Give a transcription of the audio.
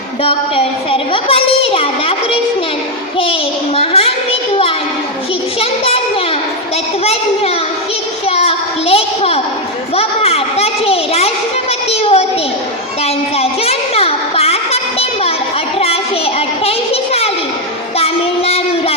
Doctor Sarvepalli Radhakrishnan हे एक महान विद्वान, शिक्षणतज्ञ, तत्वज्ञ, शिक्षक, लेखक व भारताचे राष्ट्रपती होते. त्यांचा जन्म 5 सप्टेंबर 1888 साली तामिळनाडू.